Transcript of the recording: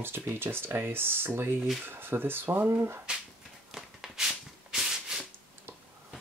Seems to be just a sleeve for this one.